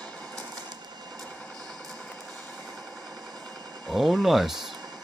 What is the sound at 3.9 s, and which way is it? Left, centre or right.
Speech, centre.